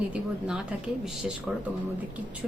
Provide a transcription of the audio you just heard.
নীতিবোধ না থাকে, বিশ্বাস করো তোমার মধ্যে কিচ্ছু।